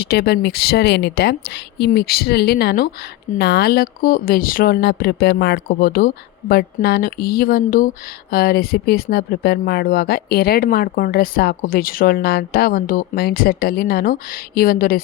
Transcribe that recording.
Vegetable mixture ಏನಿದೆ, ಈ ಮಿಕ್ಸ್ಚರಲ್ಲಿ ನಾನು 4 ವೆಜ್ ರೋಲ್ನ ಪ್ರಿಪೇರ್ ಮಾಡ್ಕೋಬೋದು. ಬಟ್ ನಾನು ಈ ಒಂದು ರೆಸಿಪೀಸ್ನ ಪ್ರಿಪೇರ್ ಮಾಡುವಾಗ 2 ಮಾಡಿಕೊಂಡ್ರೆ ಸಾಕು ವೆಜ್ ರೋಲ್ನ ಅಂತ ಒಂದು ಮೈಂಡ್ಸೆಟ್ಟಲ್ಲಿ ನಾನು ಈ ಒಂದು.